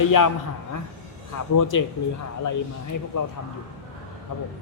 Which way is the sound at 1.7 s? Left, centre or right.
Left.